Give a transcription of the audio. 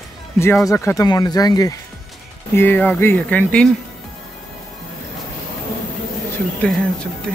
जी आओ ख़त्म होने जाएंगे। ये आ गई है कैंटीन, चलते हैं चलते।